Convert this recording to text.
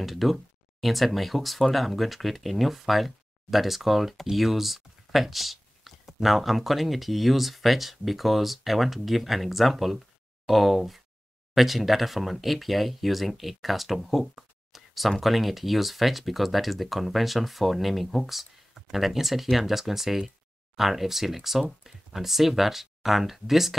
To do inside my hooks folder, I'm going to create a new file that is called useFetch. Now I'm calling it useFetch because I want to give an example of fetching data from an API using a custom hook. So I'm calling it useFetch because that is the convention for naming hooks. And then inside here, I'm just going to say RFC like so and save that. And this